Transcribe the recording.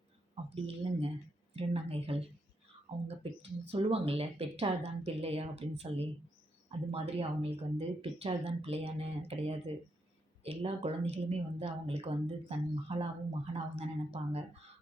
அப்படி இல்லைங்க திருநங்கைகள். அவங்க சொல்லுவாங்கள்ல, பெற்றால் தான் பிள்ளையா அப்படின்னு சொல்லி. அது மாதிரி அவங்களுக்கு வந்து பெற்றால் தான் பிள்ளையான்னு கிடையாது. எல்லா குழந்தைகளுமே வந்து அவங்களுக்கு வந்து தன் மகளாகவும் மகனாகவும் தான் நினைப்பாங்க.